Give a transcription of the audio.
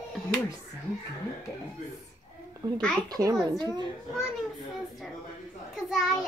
You are so good at this. I'm gonna get the camera into running sister, 'cause I.